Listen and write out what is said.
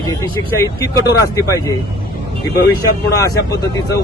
ती शिक्षा इतकी कठोर असली पाहिजे की भविष्यात पुन्हा अशा पद्धतीचं.